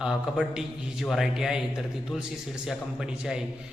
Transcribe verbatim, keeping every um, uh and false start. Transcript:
कबड्डी ही जी variety आहे तर ती तुलसी सीड्स या कंपनीची आहे.